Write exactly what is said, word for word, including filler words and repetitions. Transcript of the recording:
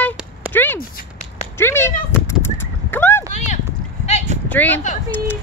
Dream. Dreamy. Come on. Hey. Dream.